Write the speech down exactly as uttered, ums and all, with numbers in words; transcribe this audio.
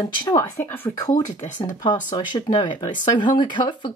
And do you know what? I think I've recorded this in the past, so I should know it, but it's so long ago I've forgotten.